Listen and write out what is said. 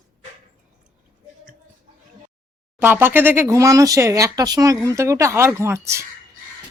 পাপাকে দেখে ঘুমানো সে একটার সময় ঘুম থেকে উঠে আবার ঘুমাচ্ছে।